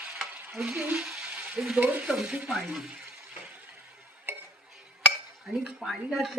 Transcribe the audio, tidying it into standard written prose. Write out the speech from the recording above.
अगदी एक 2 चमचे पाणी. आणि पाणी घातलं.